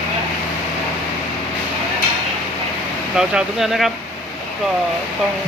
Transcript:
เราชาวถุงเงินนะครับ ก็ต้อง